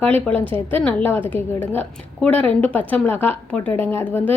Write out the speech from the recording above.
தக்காளி பழம் சேர்த்து நல்லா வதக்கிக்கிடுங்க. கூட 2 பச்சை மிளகாய் போட்டுடுங்க. அது வந்து